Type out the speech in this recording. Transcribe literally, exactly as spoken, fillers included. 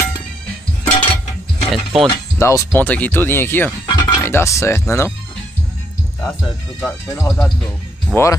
A gente ponto, dá os pontos aqui tudinho aqui, ó. Aí dá certo, né não? Tá certo, pra ele rodar de novo. Bora.